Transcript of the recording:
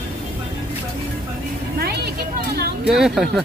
केही छैन।